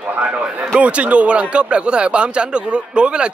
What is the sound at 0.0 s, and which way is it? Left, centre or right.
A man's voice, right.